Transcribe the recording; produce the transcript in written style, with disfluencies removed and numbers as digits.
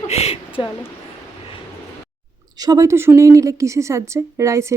চলো, সবাই তো শুনেই নিলে কিসে সাজছে, রাইসের।